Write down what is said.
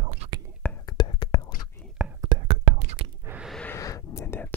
Alski, Agdek, Alski, Agdek, Alski, Nenets.